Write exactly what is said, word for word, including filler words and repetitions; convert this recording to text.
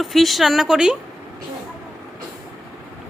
Fish রান্না করি।